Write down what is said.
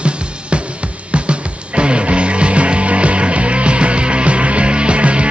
(no speech)